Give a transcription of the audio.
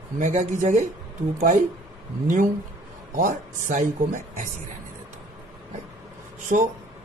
Omega की जगह 2 pi nu, और साई को मैं ऐसे ही रहने देता हूँ, राइट। सो।